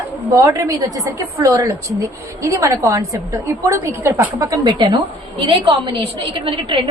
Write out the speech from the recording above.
Border మీద వచ్చేసరికి floral వచ్చింది. ఇది మన కాన్సెప్ట్. ఇప్పుడు మీకు ఇక్కడ పక్క పక్కన పెట్టాను ఇదే కాంబినేషన్. ఇక్కడ మనకి ట్రెండ్.